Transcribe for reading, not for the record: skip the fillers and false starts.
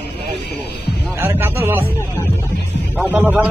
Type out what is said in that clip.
আর কাতল মাছ।